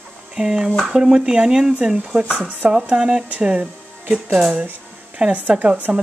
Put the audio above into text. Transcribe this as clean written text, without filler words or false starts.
And we'll put them with the onions and put some salt on it to get the kind of suck out some of